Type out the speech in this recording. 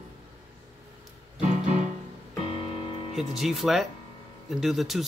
Hit the G flat and do the two